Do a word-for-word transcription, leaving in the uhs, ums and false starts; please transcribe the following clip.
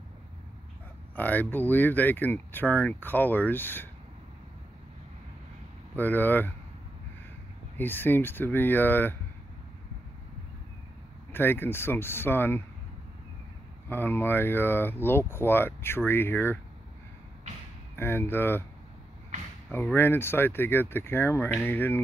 I believe they can turn colors, but uh, he seems to be uh, taking some sun on my uh, loquat tree here. And uh, I ran inside to get the camera and he didn't.